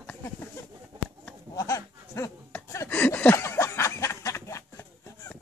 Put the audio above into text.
One, two, three.